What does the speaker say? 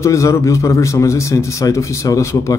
Atualizar o BIOS para a versão mais recente, site oficial da sua placa.